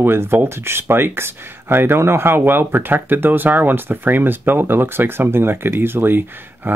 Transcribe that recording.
With voltage spikes. I don't know how well protected those are once the frame is built. It looks like something that could easily